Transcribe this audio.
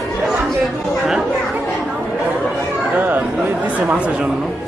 হ্যাঁ, এটা দিছে মাছের জন্য।